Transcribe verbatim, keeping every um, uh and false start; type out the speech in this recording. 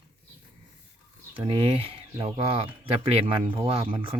ตัวนี้เราก็จะเปลี่ยนมันเพราะว่ามันค่อน